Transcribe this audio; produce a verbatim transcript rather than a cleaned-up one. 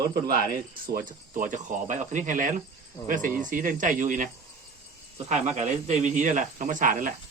นเปิ้นว่าเนี่ยสวนตัวจะขอใบออร์แกนิกไทยแลนด์เพื่อเสียอินทรีย์ได้ใจอยู่อีนะ สุดท้ายมาก็เลยได้วิธีนี่แหละธรรมชาตินั่นแหละ